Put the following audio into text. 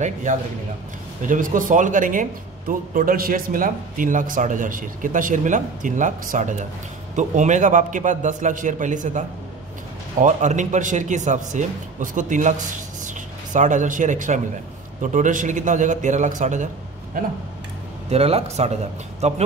Right, याद रखने का। तो जब इसको सॉल्व करेंगे तो टोटल शेयर्स मिला 3,60,000 शेयर। कितना शेयर मिला? 3,60,000। तो ओमेगा बाप के पास 10 लाख शेयर पहले से था और earning per share के हिसाब से उसको 3,60,000 शेयर एक्स्ट्रा मिल रहा है। तो टोटल शेयर कितना हो जाएगा? 13,60,000, है ना, 13,60,000। तो अपने।